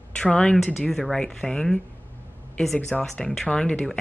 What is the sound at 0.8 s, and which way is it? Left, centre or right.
Speech, centre.